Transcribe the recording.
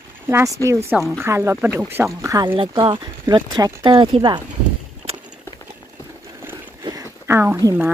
Lastwheel 2คัน รถบรรทุก2คัน แล้วก็รถแทรกเตอร์ที่แบบ เอาหิมะ